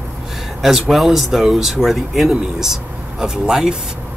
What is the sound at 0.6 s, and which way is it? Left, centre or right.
Speech, centre.